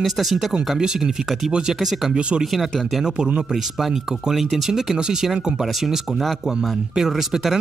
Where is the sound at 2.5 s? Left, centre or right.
Centre.